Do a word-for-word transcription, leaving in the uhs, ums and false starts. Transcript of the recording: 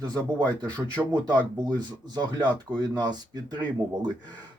Не забувайте, що чому так були з з оглядкою нас підтримували.